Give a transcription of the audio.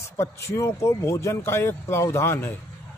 पक्षियों को भोजन का एक प्रावधान है।